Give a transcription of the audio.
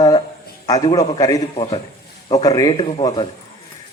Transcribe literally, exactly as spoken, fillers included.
అది కూడా ఒక ఖరీదుకు పోతుంది, ఒక రేటుకు పోతుంది.